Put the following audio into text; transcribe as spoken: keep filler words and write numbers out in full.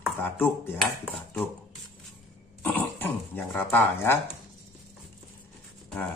Kita aduk ya, kita aduk yang rata ya. Nah.